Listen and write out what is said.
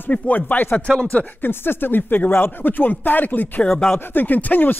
Me for advice, I tell them to consistently figure out what you emphatically care about, then continuously.